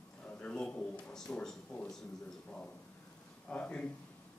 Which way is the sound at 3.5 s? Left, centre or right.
Centre.